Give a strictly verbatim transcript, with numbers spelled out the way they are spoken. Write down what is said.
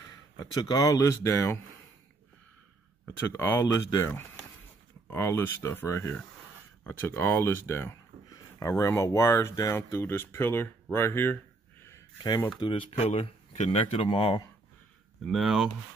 I took all this down. I took all this down. All this stuff right here. I took all this down. I ran my wires down through this pillar right here. Came up through this pillar, connected them all. And now